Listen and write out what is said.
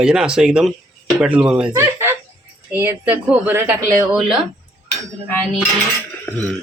पाहिजे ना, असं एकदम बॅटल बनवायचं. हे तर खोबरं टाकलंय ओलं आणि.